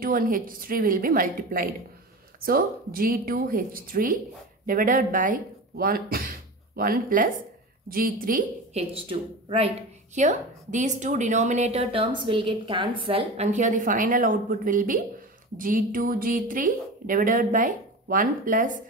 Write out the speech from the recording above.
And H3 will be multiplied. So G2 H3 divided by 1 plus G3 H2, right? Here these two denominator terms will get cancelled, and here the final output will be G2 G3 divided by 1 plus